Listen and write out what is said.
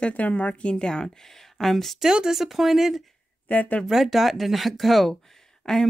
that they're marking down. I'm still disappointed that the red dot did not go. I am